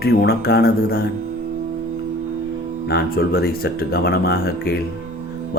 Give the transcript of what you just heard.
உனக்கானதுதான். நான் சொல்வதை சற்று கவனமாக கேள்.